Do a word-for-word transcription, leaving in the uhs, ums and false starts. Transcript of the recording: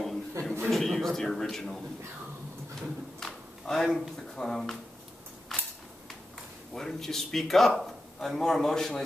In which he used the original. I'm the clone. Why didn't you speak up? I'm more emotionally